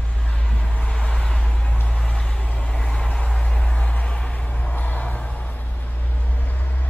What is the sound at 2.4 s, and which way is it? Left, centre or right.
Vehicle, left.